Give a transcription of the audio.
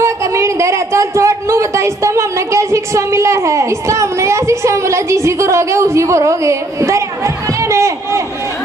कमीन दे रहा, चल छोड़, नू बता, इस तै हमने क्या शिक्षा मिला है? इस तै हमने या शिक्षा मिला, जिसी करोगे उसी भरोगे। ने।